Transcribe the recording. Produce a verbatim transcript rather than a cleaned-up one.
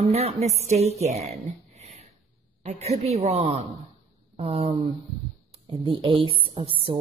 I'm not mistaken. I could be wrong. Um, and the Ace of Swords.